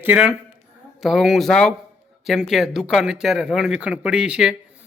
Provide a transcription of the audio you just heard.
કિરણ, તો હવે હું જાઉં, કેમ કે દુકાન અત્યારે રણવિખણ પડી છે.